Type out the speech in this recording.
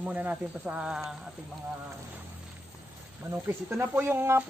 Muna natin to sa ating mga manukis. Ito na po yung